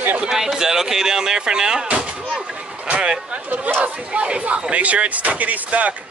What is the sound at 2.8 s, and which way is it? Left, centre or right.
Speech, right.